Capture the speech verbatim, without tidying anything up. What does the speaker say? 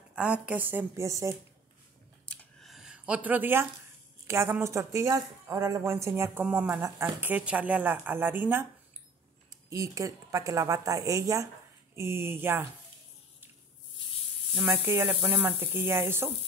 A que se empiece. Otro día que hagamos tortillas, ahora le voy a enseñar cómo a qué echarle a la, a la harina y que para que la bata ella y ya. Nomás que ella le pone mantequilla a eso.